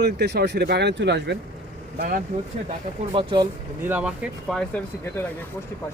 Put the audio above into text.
নিতে সরাসরি বাগানে চলে আসবেন। বাগানটি হচ্ছে ঢাকা পূর্বাচল নীলা market, fire service গেটের আগে পশ্চিম পাশে।